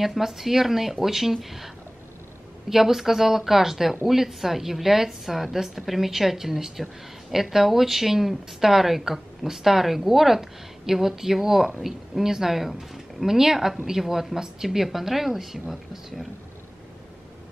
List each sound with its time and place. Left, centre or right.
0.0 s a woman's voice: centre
2.7 s a woman's voice: centre